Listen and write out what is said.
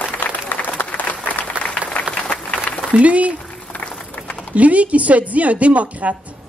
Lui qui se dit un démocrate.